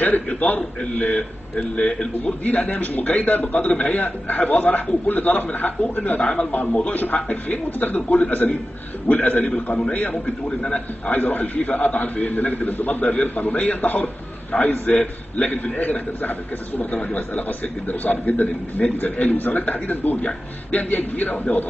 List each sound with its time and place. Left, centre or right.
0.0 s a man's voice: left
13.0 s a man's voice: left